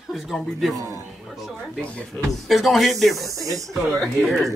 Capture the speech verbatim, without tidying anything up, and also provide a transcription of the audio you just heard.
It's gonna be different. For sure. Big difference. It's gonna hit different. It's gonna hit.